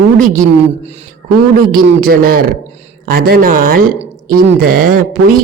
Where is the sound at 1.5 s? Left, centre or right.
Right.